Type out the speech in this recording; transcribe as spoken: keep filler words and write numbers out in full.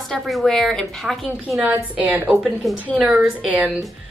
Everywhere and packing peanuts and open containers and